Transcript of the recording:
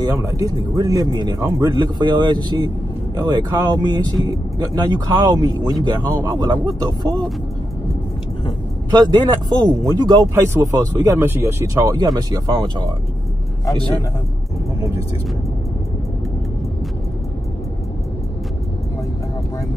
I'm like, this nigga really left me in there. I'm really looking for your ass and shit. Your ass called me and shit. Now you call me when you get home. I was like, what the fuck? Plus, then that fool, when you go places with folks, you gotta make sure your shit charged. You gotta make sure your phone charged. My mom just texted me. Why you out bring me?